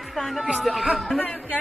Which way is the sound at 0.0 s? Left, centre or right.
Centre.